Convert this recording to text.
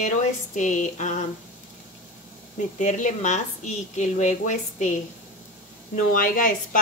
Quiero meterle más y que luego no haya espacio.